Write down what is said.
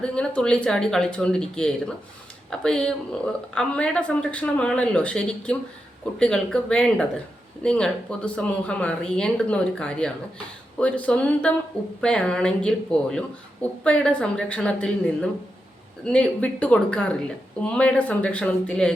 അതിങ്ങനെ തുള്ളിച്ചാടി കളിച്ചുകൊണ്ടിരിക്കുകയായിരുന്നു. അപ്പോൾ ഈ അമ്മയുടെ സംരക്ഷണമാണല്ലോ ശരിക്കും കുട്ടികൾക്ക് വേണ്ടത്. നിങ്ങൾ പൊതുസമൂഹം അറിയേണ്ടുന്ന ഒരു കാര്യമാണ്, ഒരു സ്വന്തം ഉപ്പയാണെങ്കിൽ പോലും ഉപ്പയുടെ സംരക്ഷണത്തിൽ നിന്നും വിട്ടുകൊടുക്കാറില്ല. ഉമ്മയുടെ സംരക്ഷണത്തിലേ.